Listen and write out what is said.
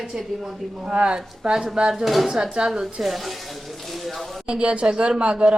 છે ધીમો ધીમો. હા, પાછો બાર જો વરસાદ ચાલુ જ છે. ગયા છે ગરમા ગરમ.